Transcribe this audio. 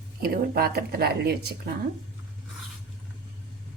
இது ஒரு பாத்திரத்தில் அள்ளி வச்சுக்கலாம்.